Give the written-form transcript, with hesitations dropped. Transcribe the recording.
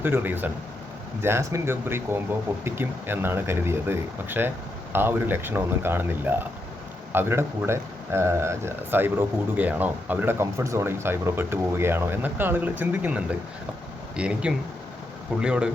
ഒരു reason, Jasmine Gabri combo പൊട്ടിക്കും എന്നാണ് കരുതിയത്. പക്ഷേ ആ ഒരു ലക്ഷണമൊന്നും കാണുന്നില്ല. അവരുടെ കൂടെ സൈബ്രോ കൂടുകയാണോ, അവരുടെ കംഫർട്ട് സോണിൽ സൈബ്രോ പെട്ടുപോവുകയാണോ എന്നൊക്കെ ആളുകൾ ചിന്തിക്കുന്നുണ്ട്. എനിക്കും പുള്ളിയോട്.